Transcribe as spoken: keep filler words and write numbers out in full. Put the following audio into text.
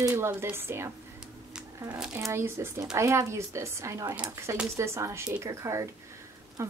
Really love this stamp. Uh, and I use this stamp. I have used this. I know I have, because I used this on a shaker card. Um,